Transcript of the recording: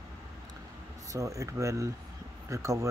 So it will recover.